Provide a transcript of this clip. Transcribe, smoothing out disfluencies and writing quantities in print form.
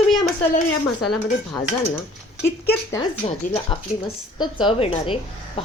तुम्ही या मसाल्यामध्ये भाजाल ना, तितक्यात त्याच भाजीला आपली मस्त चव येणार आहे.